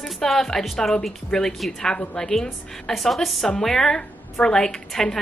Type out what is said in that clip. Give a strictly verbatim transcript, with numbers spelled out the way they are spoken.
And stuff. I just thought it would be really cute to have with leggings. I saw this somewhere for like ten times.